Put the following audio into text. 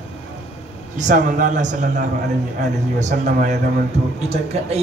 Isa manzo Allah sallallahu alaihi wa sallama ya zamanto ita kaɗai.